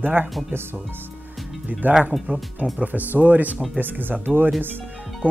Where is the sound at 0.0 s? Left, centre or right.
Right.